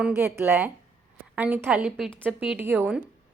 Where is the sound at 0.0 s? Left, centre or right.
Centre.